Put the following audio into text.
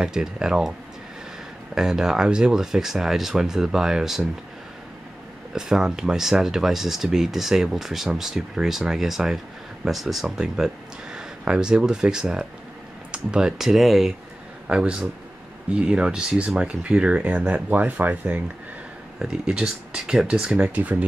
At all. And I was able to fix that. I just went into the BIOS and found my SATA devices to be disabled for some stupid reason. I guess I messed with something, but I was able to fix that. But today I was, you know, just using my computer, and that Wi-Fi thing, it just kept disconnecting from the